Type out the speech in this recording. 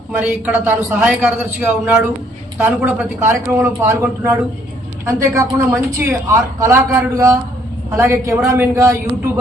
మరి ఇక్కడ తాను సహాయ కార్యదర్శిగా ఉన్నాడు. తాను కూడా ప్రతి కార్యక్రమంలో పాల్గొంటున్నాడు. అంతేకాకుండా మంచి కళాకారుడుగా, అలాగే కెమెరామెన్గా, యూట్యూబర్.